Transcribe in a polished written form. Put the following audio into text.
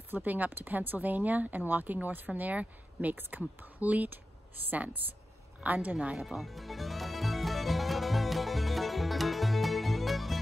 Flipping up to Pennsylvania and walking north from there makes complete sense. Undeniable.